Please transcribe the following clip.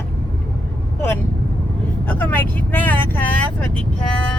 คน แล้วก็มาคลิปหน้านะคะ สวัสดีค่ะ